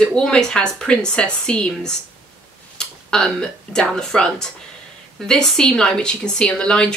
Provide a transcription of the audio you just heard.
It almost has princess seams down the front. This seam line, which you can see on the line